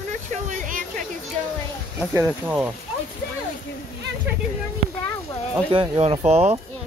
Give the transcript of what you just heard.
I'm not sure where Amtrak is going. Okay, let's follow. It's really confusing. Amtrak is running that way. Okay, you wanna follow? Yeah.